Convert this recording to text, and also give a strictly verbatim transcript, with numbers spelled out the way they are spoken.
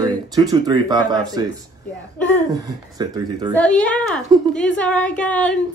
Two two three five five six. Yeah. Said three two three. So yeah, these are our guns.